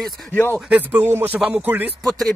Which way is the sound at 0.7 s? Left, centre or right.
Right.